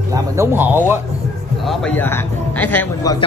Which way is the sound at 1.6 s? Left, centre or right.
Centre.